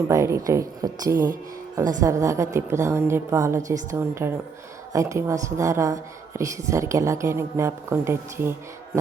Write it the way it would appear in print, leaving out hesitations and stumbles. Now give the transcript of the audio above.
బయటికి వచ్చి అలా సరదాగా తిప్పుదామని చెప్పి ఆలోచిస్తూ ఉంటాడు. అయితే వసుధార రిషి సార్కి ఎలాగైనా జ్ఞాపకం తెచ్చి.